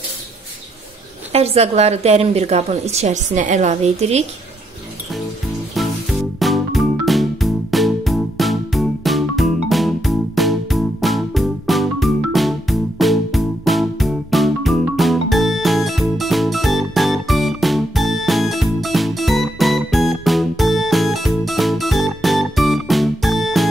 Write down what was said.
Ərzaqları dərin bir qabın içərisinə əlavə edirik.